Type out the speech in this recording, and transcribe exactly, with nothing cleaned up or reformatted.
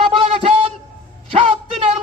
বলে গেছেন সাত দিনের।